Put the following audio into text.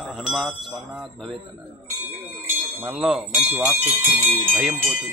హనుమాత్ స్మరణాత్ భవేత్ అన్నారు. మనలో మంచి వాక్ వస్తుంది, భయం పోతుంది.